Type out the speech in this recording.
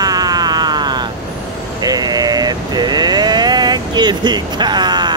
É técnica!